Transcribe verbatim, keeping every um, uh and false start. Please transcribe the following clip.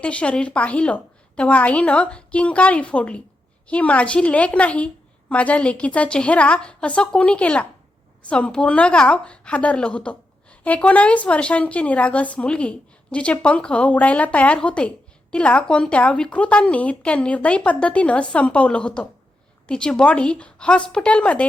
ते शरीर पाहिलं तेव्हा आईनं किंकाळी फोडली. ही माझी लेक नाही, माझ्या लेकीचा चेहरा असं कोणी केला? संपूर्ण गाव हादरलं होतं. एकोणावीस वर्षांची निरागस मुलगी, जिचे पंख उडायला तयार होते, तिला कोणत्या विकृतांनी इतक्या निर्दयी पद्धतीनं संपवलं होतं? तिची बॉडी हॉस्पिटलमध्ये.